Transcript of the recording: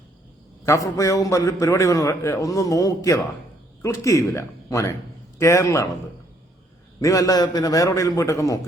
കാഫിർ പ്രയോഗം പല പരിപാടി ഒന്ന് നോക്കിയതാ, ക്ലിക്ക് ചെയ്യൂല മോനെ. കേരളമാണത്. നീ വല്ല പിന്നെ വേറെ എവിടെയെങ്കിലും പോയിട്ടൊക്കെ നോക്ക്.